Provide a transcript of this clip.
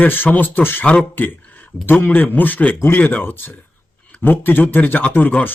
সমস্ত স্মারককে দুমড়ে মুষড়ে গুড়িয়ে দেওয়া হচ্ছে। মুক্তিযুদ্ধের যে আতুরঘর।